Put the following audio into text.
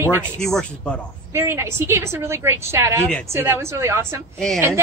He works his butt off. Very nice. He gave us a really great shout out. He did. So that was really awesome. And